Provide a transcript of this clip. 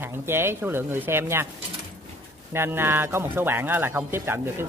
Hạn chế số lượng người xem nha. Nên có một số bạn là không tiếp cận được cái.